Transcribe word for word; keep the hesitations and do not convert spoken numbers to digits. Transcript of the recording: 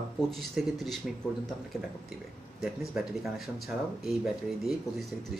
পঁচিশ থেকে তিরিশ মিনিট পর্যন্ত আপনাকে ব্যাকআপ দিবে। That means battery connection ছাড়াও এই ব্যাটারি দিয়েই পঁচিশ থেকে তিরিশ।